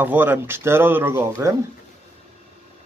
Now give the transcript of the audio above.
Zaworem czterodrogowym.